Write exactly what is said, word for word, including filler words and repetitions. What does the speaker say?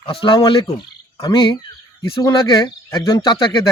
আসসালামু আলাইকুম। আমি কিছুক্ষণ আগে একজন চাচাকে।